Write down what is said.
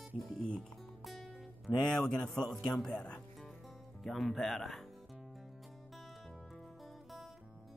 Empty egg. Now we're going to fill it with gunpowder. Gunpowder.